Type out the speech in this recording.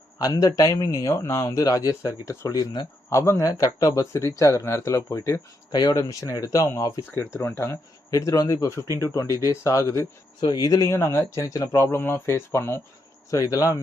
அந்த டைமிங்கையும் நான் வந்து ராஜேஷ் சார் கிட்ட சொல்லியிருந்தேன். அவங்க கரெக்டாக பஸ் ரீச் ஆகிற நேரத்தில் போயிட்டு கையோட மிஷினை எடுத்து அவங்க ஆஃபீஸ்க்கு எடுத்துகிட்டு வந்துட்டாங்க. எடுத்துகிட்டு வந்து இப்போ 15 to 20 days ஆகுது. ஸோ இதுலேயும் நாங்கள் சின்ன சின்ன ப்ராப்ளம்லாம் ஃபேஸ் பண்ணோம். ஸோ இதெல்லாம்.